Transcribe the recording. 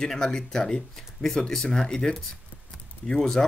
نعمل التالي: method اسمها edit user.